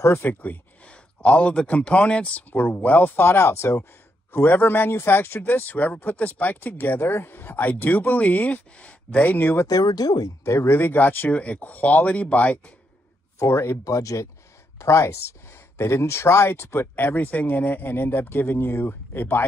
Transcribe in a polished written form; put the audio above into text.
Perfectly. All of the components were well thought out. So whoever manufactured this, whoever put this bike together, I do believe they knew what they were doing. They really got you a quality bike for a budget price. They didn't try to put everything in it and end up giving you a bike.